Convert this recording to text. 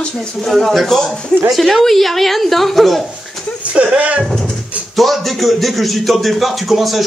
D'accord? C'est là où il n'y a rien dedans. Alors, toi, dès que je dis top départ, tu commences à